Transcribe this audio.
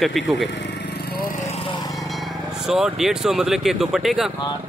Pico के 100-150 मतलब कि दुपट्टे का।